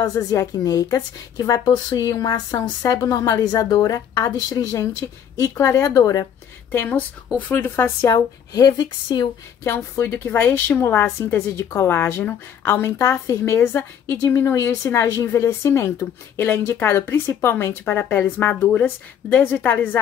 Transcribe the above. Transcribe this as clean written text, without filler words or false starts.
E acneicas, que vai possuir uma ação sebonormalizadora, adstringente e clareadora. Temos o fluido facial Revixil, que é um fluido que vai estimular a síntese de colágeno, aumentar a firmeza e diminuir os sinais de envelhecimento. Ele é indicado principalmente para peles maduras, desvitalizadas.